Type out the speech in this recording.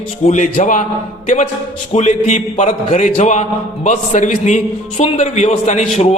સ્કૂલે જવા તેમજ સ્કૂલેથી પરત ઘરે જવા બસ સર્વિસની સુંદર વ્યવસ્થાની શરૂઆત.